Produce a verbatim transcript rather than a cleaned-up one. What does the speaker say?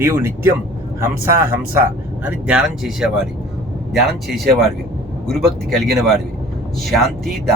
నీవు నిత్యం హంస హంస అని ధ్యానం చేసేవాడి ధ్యానం చేసేవాడివి, గురుభక్తి కలిగిన వాడివి, శాంతి.